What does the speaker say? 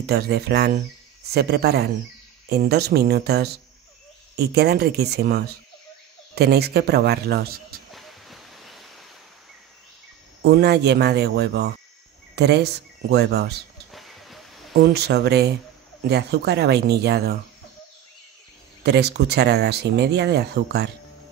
De flan se preparan en 2 minutos y quedan riquísimos. Tenéis que probarlos. Una yema de huevo, 3 huevos, un sobre de azúcar avainillado, 3 cucharadas y media de azúcar.